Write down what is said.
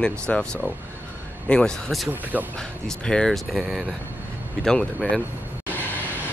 And stuff. So anyways, let's go pick up these pears and be done with it, man.